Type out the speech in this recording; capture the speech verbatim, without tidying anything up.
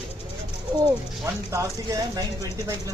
ಓ. ಒಂದ್ ತಾಸಿಗೆ nine twenty five.